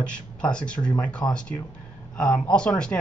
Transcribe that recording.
Plastic surgery might cost you. Also understand